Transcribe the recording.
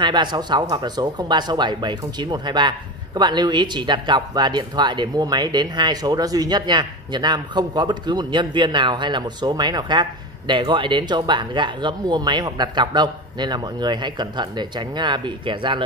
2366 hoặc là số 0367 709 123. Các bạn lưu ý chỉ đặt cọc và điện thoại để mua máy đến hai số đó duy nhất nha. Nhật Nam không có bất cứ một nhân viên nào hay là một số máy nào khác để gọi đến cho bạn gạ gẫm mua máy hoặc đặt cọc đâu. Nên là mọi người hãy cẩn thận để tránh bị kẻ gian lợi.